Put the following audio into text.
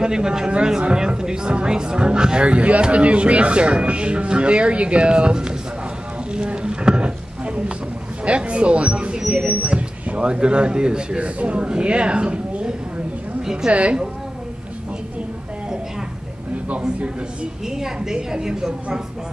Depending what you're writing on, you have to do some research. There you You have to do research. There you go. Excellent. A lot of good ideas here. Yeah. Okay. I just volunteered this. They had him go cross.